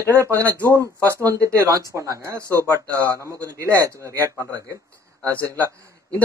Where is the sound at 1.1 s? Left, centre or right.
Right.